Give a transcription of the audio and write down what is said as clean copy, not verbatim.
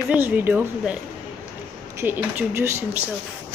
Previous video that he introduced himself.